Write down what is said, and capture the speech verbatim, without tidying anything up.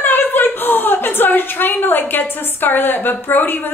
I was like, oh, and so I was trying to like get to Scarlett, but Brody was